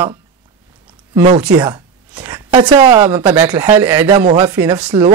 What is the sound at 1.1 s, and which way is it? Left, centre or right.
A woman's voice, right.